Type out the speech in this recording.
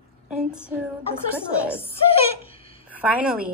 Into this chrysalis. Finally.